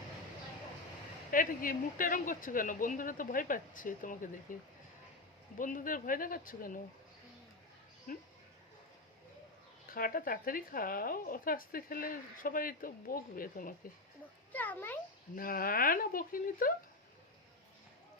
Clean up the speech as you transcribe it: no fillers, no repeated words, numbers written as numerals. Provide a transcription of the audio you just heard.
এটা কি মুখটা এরম করছো কেন? বন্ধুরা তো ভয় পাচ্ছে তোমাকে দেখে। বন্ধুদের ভয় দেখাচ্ছ কেন? হুম? খাওয়াটা তাড়াতাড়ি খাও, অত আস্তে খেলে সবাই তো বকবে তোমাকে। না না, বকিনি তো।